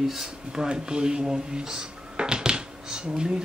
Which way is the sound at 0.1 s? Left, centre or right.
Centre.